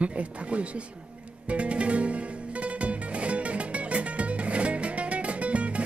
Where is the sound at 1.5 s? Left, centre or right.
Right.